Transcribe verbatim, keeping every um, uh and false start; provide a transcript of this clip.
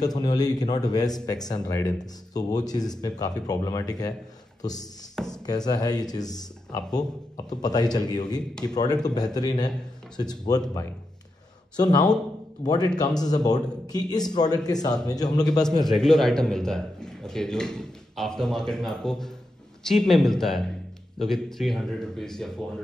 होने वाली, you can not wear specs and ride in this. तो वो चीज़ इसमें काफ़ी प्रॉब्लमेटिक है। तो कैसा है ये चीज़ आपको अब तो पता ही चल गई होगी कि प्रोडक्ट तो बेहतरीन है, so it's worth buying. So now what it comes is about कि इस प्रोडक्ट के साथ में जो हम लोग के पास में रेगुलर आइटम मिलता है, ओके, जो आफ्टर मार्केट में आपको चीप में मिलता है, जो कि three hundred rupees या फोर हंड्रेड।